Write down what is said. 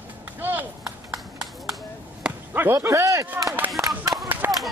Go. Good pitch.